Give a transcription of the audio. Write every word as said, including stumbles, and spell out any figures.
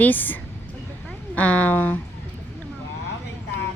This uh,